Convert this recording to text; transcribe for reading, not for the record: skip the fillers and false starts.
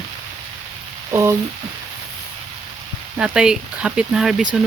Og natay hapit na harvest.